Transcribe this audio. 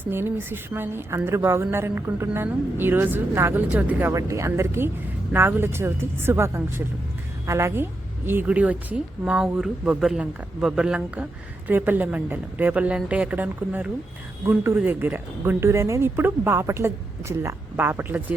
నేను మీ సుష్మాని. అందరూ బాగున్నారనుకుంటున్నాను. ఈరోజు నాగుల చవితి కాబట్టి అందరికీ నాగుల చవితి శుభాకాంక్షలు. అలాగే ఈ గుడి వచ్చి మా ఊరు బొబ్బర్లంక రేపల్లె మండలం. రేపల్లె అంటే ఎక్కడ అనుకున్నారు? గుంటూరు దగ్గర. గుంటూరు అనేది ఇప్పుడు బాపట్ల జిల్లా. బాపట్ల.